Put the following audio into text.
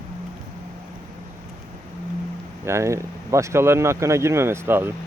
Yani başkalarının hakkına girmemesi lazım.